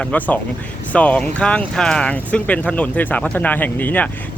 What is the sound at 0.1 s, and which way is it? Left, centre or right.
Speech, left.